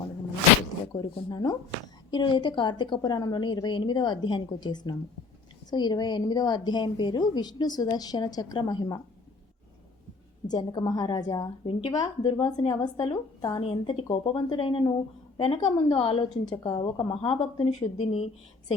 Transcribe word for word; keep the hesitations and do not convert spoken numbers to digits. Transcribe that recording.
మనస్ఫూర్తిగా కోరుకుంటున్నాను. ఈరోజు అయితే కార్తీక పురాణంలోని ఇరవై ఎనిమిదవ అధ్యాయానికి వచ్చేసినాము. సో ఇరవై ఎనిమిదవ అధ్యాయం పేరు విష్ణు సుదర్శన చక్ర మహిమ. జనక మహారాజా, వింటివా దుర్వాసుని అవస్థలు? తాను ఎంతటి కోపవంతుడైనను వెనక ముందు ఆలోచించక ఒక మహాభక్తుని శుద్ధిని.